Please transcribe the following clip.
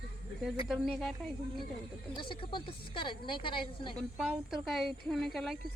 त्याचं तर निघाय पाहिजे की तेवढं तर. जसं खपल तसंच करायचं, नाही करायचंच नाही. पण पाव तर काय ठेवण्याच्या लायकीच.